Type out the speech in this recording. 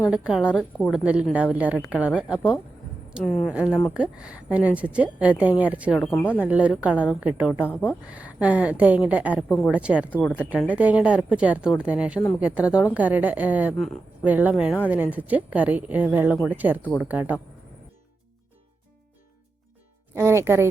അങ്ങോട്ട് colour കൂടുതലുണ്ടാവില്ല, red colour. അപ്പോൾ നമുക്ക് അതിനനുസരിച്ച് തേങ്ങ അരച്ച് കൊടുക്കുമ്പോൾ നല്ലൊരു കളറും കിട്ടും കേട്ടോ. അപ്പോൾ തേങ്ങയുടെ അരപ്പും കൂടെ ചേർത്ത് കൊടുത്തിട്ടുണ്ട്. തേങ്ങയുടെ അരപ്പ് ചേർത്ത് കൊടുത്തതിന് ശേഷം നമുക്ക് എത്രത്തോളം കറിയുടെ വെള്ളം വേണോ അതിനനുസരിച്ച് കറി വെള്ളം കൂടെ ചേർത്ത് കൊടുക്കാം കേട്ടോ. അങ്ങനെ കറി.